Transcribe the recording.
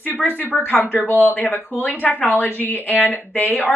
Super, super comfortable. They have a cooling technology and they are